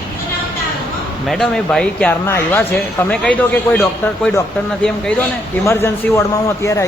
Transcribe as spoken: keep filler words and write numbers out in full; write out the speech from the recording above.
Madam, એ ભાઈ ક્યારના આવ્યા છે? તમે કહી દો કે કોઈ ડૉક્ટર કોઈ ડૉક્ટર નથી એમ કહી દો ને. ઇમરજન્સી વોર્ડમાં હું અત્યારે.